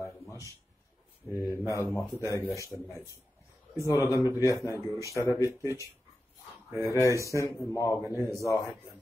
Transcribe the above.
Ayrılmış məlumatı dəqiqləşdirmək üçün. Biz orada müdiriyyətlə görüş tələb etdik. Rəisin müavini Zahid.